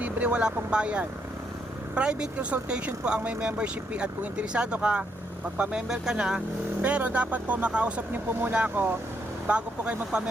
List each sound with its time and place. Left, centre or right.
0.0 s speech: right
6.8 s speech: right